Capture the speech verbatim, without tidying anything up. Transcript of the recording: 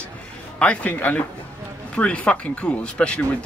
I think I look pretty fucking cool, especially with